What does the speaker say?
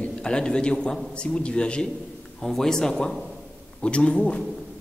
Allah devait dire quoi? Si vous divergez, renvoyez ça à quoi? Au Jumhur.